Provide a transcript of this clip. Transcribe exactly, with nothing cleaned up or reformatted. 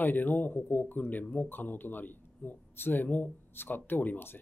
内での歩行訓練も可能となり、杖も使っておりません。